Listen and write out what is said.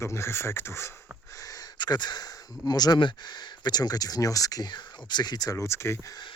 Podobnych efektów. Na przykład możemy wyciągać wnioski o psychice ludzkiej.